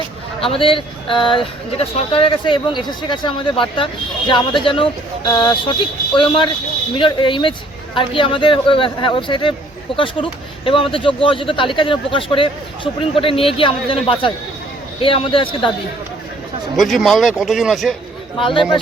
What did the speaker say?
আমাদের যেটা সরকারের কাছে এবং এসএসসির কাছে আমাদের বার্তা যে আমাদের যেন সঠিক OMR mirror image আর কি আমাদের ওয়েবসাইটে প্রকাশ করুক এবং আমাদের যোগ্য অযোগ্য তালিকা যেন প্রকাশ করে সুপ্রিম কোর্টে নিয়ে গিয়ে আমাদের যেন বাঁচায়, এই আমাদের আজকে দাবি। বলছি, মালদায় কতজন আছে? মালদায় প্রায়।